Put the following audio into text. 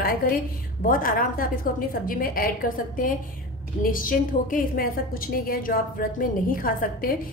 Try करें, बहुत आराम से आप इसको अपनी सब्जी में ऐड कर सकते हैं निश्चिंत होके। इसमें ऐसा कुछ नहीं है जो आप व्रत में नहीं खा सकते।